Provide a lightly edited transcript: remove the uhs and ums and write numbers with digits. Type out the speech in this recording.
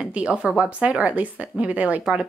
the Ofra website, or at least that maybe they like brought it